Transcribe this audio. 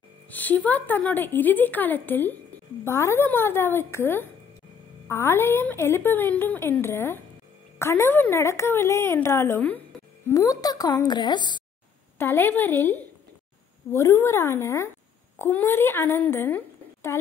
சிவா தன்னோட இறுதி காலத்தில் பாரத மாதாவுக்கு ஆலயம் எழுப்ப வேண்டும் என்ற கனவு நடக்கவில்லை என்றாலும் மூத்த காங்கிரஸ் தலைவரில் ஒருவரான குமரி அனந்தன்.